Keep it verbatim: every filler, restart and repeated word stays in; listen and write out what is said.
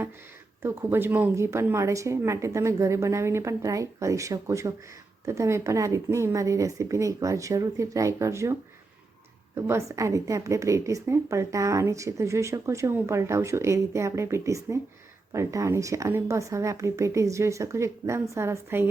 તો ખૂબ જ મોંઘી પણ મળે છે, માટે તમે ઘરે બનાવીને પણ ટ્રાય કરી શકો છો. તો તમે પણ આ રીતની મારી રેસીપીને એકવાર જરૂરથી ટ્રાય કરજો. તો બસ આ રીતે આપણે પેટીસને પલટાવવાની છે. તો જોઈ શકો છો, હું પલટાવું છું એ રીતે આપણે પેટીસને પલટાવવાની છે. અને બસ હવે આપણી પેટીસ જોઈ શકો છો, એકદમ સરસ થઈ.